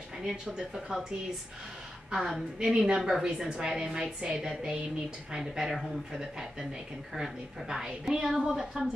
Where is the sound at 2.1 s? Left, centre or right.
Centre.